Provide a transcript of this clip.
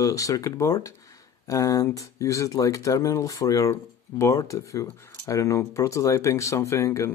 Circuit board and use it like terminal for your board if you, I don't know, prototyping something and